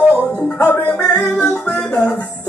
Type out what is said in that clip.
Ábreme las venas.